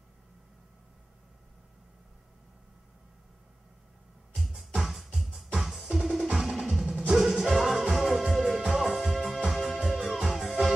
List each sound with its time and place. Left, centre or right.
4.7 s music: centre
9.8 s music: centre